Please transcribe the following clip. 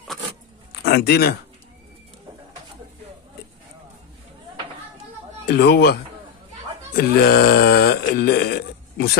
عندنا اللي هو.